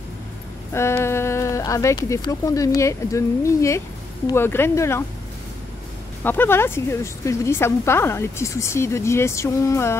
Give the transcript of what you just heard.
Avec des flocons de millet ou graines de lin. Après voilà, ce que je vous dis, ça vous parle, hein, les petits soucis de digestion.